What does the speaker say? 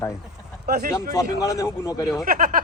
પછી શોપિંગ વાળાને હું ગુનો કર્યો?